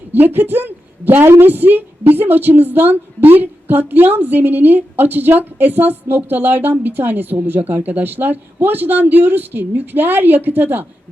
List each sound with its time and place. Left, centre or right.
0.1 s a woman's voice: right